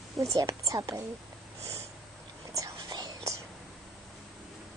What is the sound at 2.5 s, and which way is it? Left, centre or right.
Whispering, right.